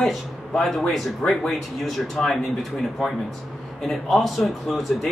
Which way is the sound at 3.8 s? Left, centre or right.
Centre.